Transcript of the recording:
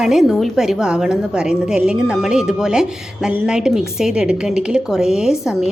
ആണ് നൂൽ പരുവാവണമെന്ന് പറയുന്നത്. അല്ലെങ്കിൽ നമ്മൾ ഇതുപോലെ നന്നായിട്ട് മിക്സ് ചെയ്തെടുക്കണ്ടെങ്കിൽ കുറേ സമയം.